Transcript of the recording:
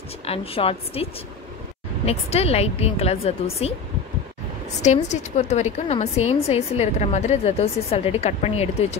And short stitch. Next light green colour zardozi. Stem stitch பொறுத்த வரைக்கும் நம்ம same சைஸில் இருக்கிற மாதிரி ஜர்தோசிஸ் ஆல்ரெடி கட் பண்ணி எடுத்து வச்சு.